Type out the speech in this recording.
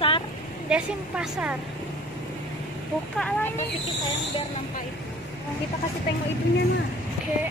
Desim Pasar. Buka lah ini. Sedikit sayang biar nampak itu. Kita kasih tengok itunya nah. Oke.